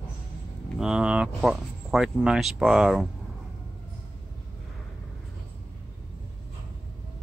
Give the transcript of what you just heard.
Quite a nice bottle.